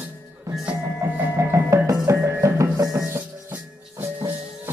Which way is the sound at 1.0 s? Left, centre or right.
Right.